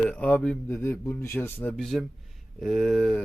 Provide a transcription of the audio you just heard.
Abim dedi bunun içerisinde bizim